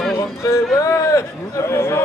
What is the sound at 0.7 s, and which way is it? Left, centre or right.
Speech, left.